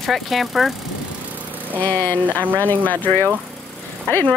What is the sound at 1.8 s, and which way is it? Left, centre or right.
Speech, left.